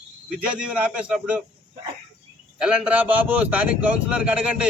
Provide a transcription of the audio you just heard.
విద్యా దీవెన ఆపేసినప్పుడు ఎలాంటిరా బాబు, స్థానిక కౌన్సిలర్కి అడగండి.